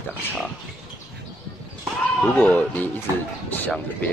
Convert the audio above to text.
打岔。如果你一直想着别。